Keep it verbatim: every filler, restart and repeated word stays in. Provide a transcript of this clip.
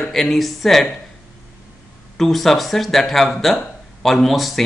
Any set two subsets that have the almost same.